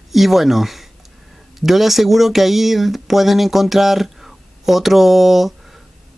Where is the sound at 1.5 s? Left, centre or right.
Centre.